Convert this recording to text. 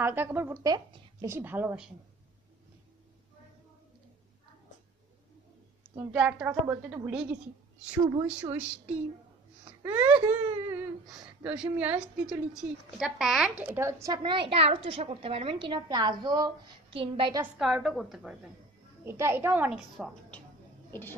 হালকা কাপড় পরতে বেশি ভালোবাসেন। কিন্তু একটা কথা বলতে তো ভুলেই গেছি, শুভ ষষ্ঠী, দশমী আসতে চলেছি। এটা প্যান্ট, এটা হচ্ছে আপনারা এটা আরও চোষা করতে পারবেন, কিংবা প্লাজো কিংবা এটা স্কার্টও করতে পারবেন। এটাও অনেক সফট। এটা।